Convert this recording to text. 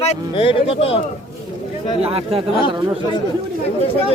এইটা কত?